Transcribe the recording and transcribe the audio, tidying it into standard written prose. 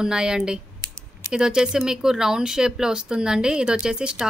ఉన్నాయండి. ఇది వచ్చేసి మీకు రౌండ్ షేప్లో వస్తుందండి. ఇది వచ్చేసి.